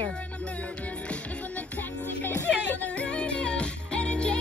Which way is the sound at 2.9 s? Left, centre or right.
Left.